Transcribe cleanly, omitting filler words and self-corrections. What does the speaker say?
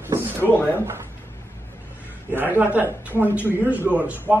This is cool, man. Yeah, I got that 22 years ago at a swap.